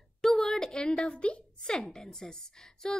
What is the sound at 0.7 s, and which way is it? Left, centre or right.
A woman's voice, left.